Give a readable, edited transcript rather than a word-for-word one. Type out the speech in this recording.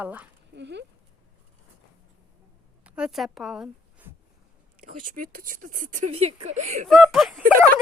Угу. Оце палим. Ти хочеш мені точно це тобі.